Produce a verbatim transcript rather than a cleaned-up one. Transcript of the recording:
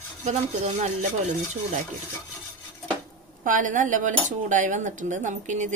അപ്പോൾ നമുക്കിതൊന്ന് നല്ലപോലെ ഒന്ന് ചൂടാക്കിയെടുക്കാം. പാല് നല്ലപോലെ ചൂടായി വന്നിട്ടുണ്ട്. നമുക്കിനി.